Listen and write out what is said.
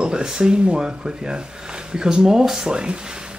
Little bit of seam work with you, because mostly